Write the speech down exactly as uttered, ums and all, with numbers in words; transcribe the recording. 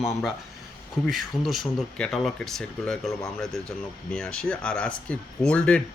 আমরা খুবই সুন্দর সুন্দর ক্যাটালগের সেটগুলো এগুলো আমাদের জন্য নিয়ে আসি। আর আজকে গোল্ডের।